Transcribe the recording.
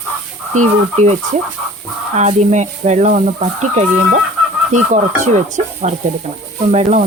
തീ കൂട്ടി വെച്ച് ആദ്യമേ വെള്ളം ഒന്ന് പറ്റിക്കഴിയുമ്പോൾ തീ കുറച്ച് വെച്ച് വറുത്തെടുക്കണം. അപ്പം വെള്ളം.